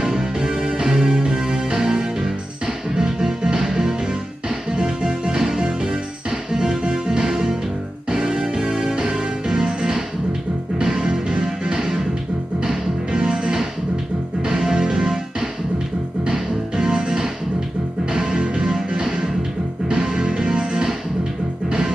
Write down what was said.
(no speech)